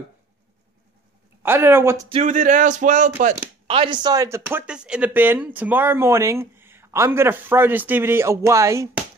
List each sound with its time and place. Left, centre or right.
1.4 s speech: centre
2.0 s speech: right